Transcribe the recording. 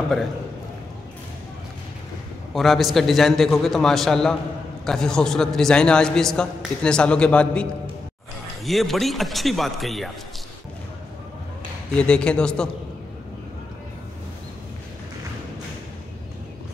पर है। और आप इसका डिज़ाइन देखोगे तो माशाअल्लाह काफ़ी खूबसूरत डिज़ाइन है आज भी इसका, इतने सालों के बाद भी। ये बड़ी अच्छी बात कही आप। ये देखें दोस्तों।